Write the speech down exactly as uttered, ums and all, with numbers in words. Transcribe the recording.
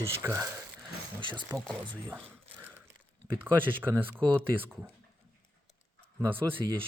Ось зараз показую. Підкачечка низького тиску. В насосі є.